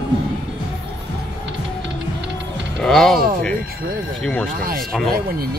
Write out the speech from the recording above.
Oh, okay. A few more spins. On the right when you